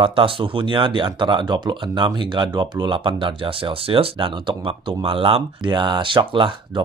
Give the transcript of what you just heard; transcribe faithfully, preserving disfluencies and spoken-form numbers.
Rata suhunya di antara dua puluh enam hingga dua puluh lapan darjah Celsius dan untuk waktu malam dia syok lah.